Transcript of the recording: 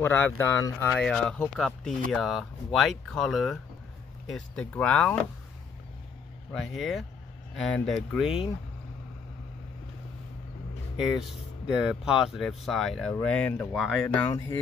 What I've done, I hook up the white color is the ground right here, and the green is the positive side. I ran the wire down here.